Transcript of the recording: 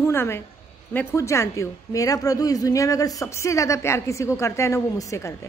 हूँ ना मैं खुद जानती हूँ, मेरा प्रदू इस दुनिया में अगर सबसे ज़्यादा प्यार किसी को करता है ना, वो मुझसे करता है।